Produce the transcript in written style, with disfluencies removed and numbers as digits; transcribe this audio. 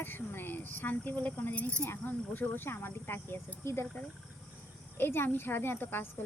মানে শান্তি বলে কোনো জিনিস নেই। এখন বসে বসে আমার দিকে তাকিয়ে আছে, কী দরকারে? এই যে আমি সারাদিন এত কাজ করলাম।